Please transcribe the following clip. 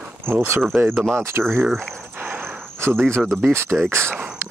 We'll survey the monster here. So these are the beefsteaks.